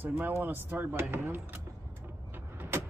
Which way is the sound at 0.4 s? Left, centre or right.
Right.